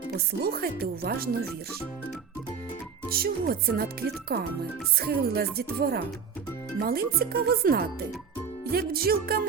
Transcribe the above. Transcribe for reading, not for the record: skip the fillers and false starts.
Послухайте уважно вірш. Чого це над квітками схилилась дітвора? Малим цікаво знати, як бджілка.